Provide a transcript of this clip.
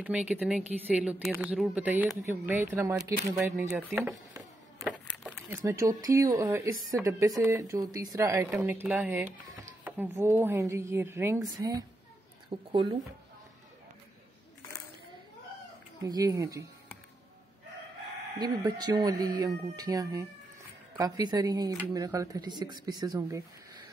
में कितने की सेल होती है तो ज़रूर बताइए, क्योंकि मैं इतना मार्केट में बाहर नहीं जाती हूँ। इसमें चौथी, इस डब्बे से जो तीसरा आइटम निकला है वो हैं जी ये रिंग्स हैं। इसको खोलूँ, ये हैं जी, ये भी बच्चियों वाली अंगूठियां हैं, काफ़ी सारी हैं। ये भी मेरा ख्याल 36 पीसेस होंगे।